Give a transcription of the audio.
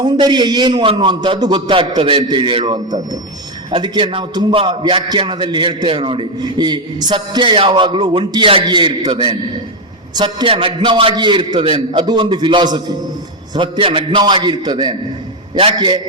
ಸೌಂದರ್ಯ ಏನು ಅನ್ನುವಂಥದ್ದು ಗೊತ್ತಾಗ್ತದೆ ಅಂತೇಳಿ ಹೇಳುವಂಥದ್ದು. ಅದಕ್ಕೆ ನಾವು ತುಂಬಾ ವ್ಯಾಖ್ಯಾನದಲ್ಲಿ ಹೇಳ್ತೇವೆ ನೋಡಿ, ಈ ಸತ್ಯ ಯಾವಾಗಲೂ ಒಂಟಿಯಾಗಿಯೇ ಇರ್ತದೆ, ಸತ್ಯ ನಗ್ನವಾಗಿಯೇ ಇರ್ತದೆ. ಅದು ಒಂದು ಫಿಲಾಸಫಿ. ಸತ್ಯ ನಗ್ನವಾಗಿ ಇರ್ತದೆ. ಯಾಕೆ?